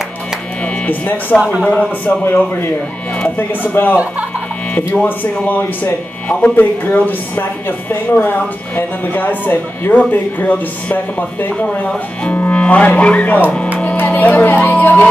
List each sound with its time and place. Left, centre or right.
0.8 s speech: left
1.6 s speech: centre
2.2 s speech: left
3.9 s speech: right
5.0 s speech: left